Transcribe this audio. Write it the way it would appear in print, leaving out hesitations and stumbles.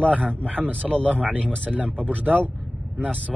Аллаха Мухаммад, саллаллаху алейхи вассалям, побуждал нас.